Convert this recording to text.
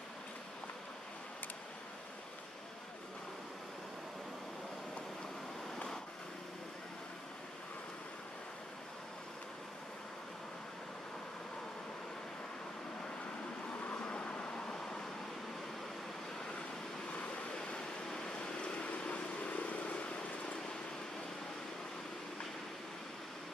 (no speech)